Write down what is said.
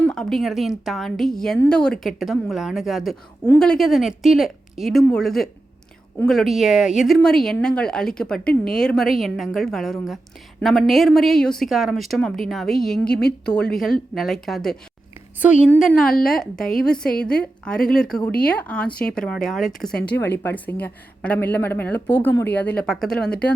அப்படிங்கிறதையும் தாண்டி எந்த ஒரு கெட்டதும் உங்களை அணுகாது. உங்களுக்கு அதை நெத்தியில் இடும் பொழுது உங்களுடைய எதிர்மறை எண்ணங்கள் அழிக்கப்பட்டு நேர்மறை எண்ணங்கள் வளருங்க. நம்ம நேர்மறையாக யோசிக்க ஆரம்பிச்சிட்டோம் அப்படின்னாவே எங்கேயுமே தோல்விகள் நிலைக்காது. ஸோ இந்த நாளில் தயவு செய்து அருகில் இருக்கக்கூடிய ஆஞ்சநேய பெருமானுடைய ஆலயத்துக்கு சென்று வழிபாடு செய்யுங்க. மேடம் இல்லை மேடம் என்னால் போக முடியாது, இல்லை பக்கத்தில் வந்துட்டு.